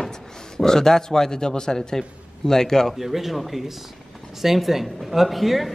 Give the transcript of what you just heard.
Right. So that's why the double-sided tape let go. The original piece, same thing. Up here.